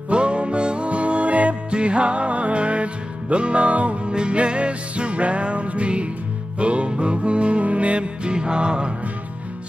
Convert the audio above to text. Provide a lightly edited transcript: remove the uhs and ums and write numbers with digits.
Full moon, empty heart, the loneliness surrounds me. Full moon, empty heart.